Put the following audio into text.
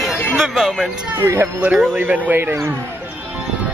The moment we have literally been waiting.